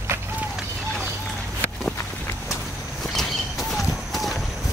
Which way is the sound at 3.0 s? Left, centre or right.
Centre.